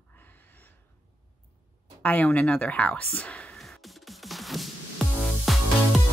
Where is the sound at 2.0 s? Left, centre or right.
Left.